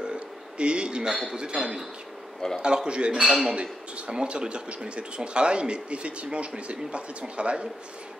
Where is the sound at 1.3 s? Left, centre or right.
Right.